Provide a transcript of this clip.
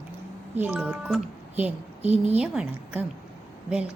எல்லோருக்கும் என் இனிய வணக்கம்.